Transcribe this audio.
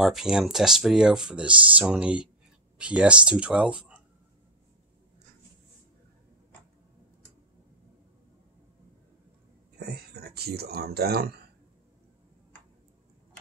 RPM test video for this Sony PS212. Okay, I'm gonna cue the arm down.